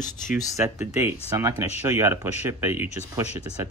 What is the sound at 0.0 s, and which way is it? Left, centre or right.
Speech, left.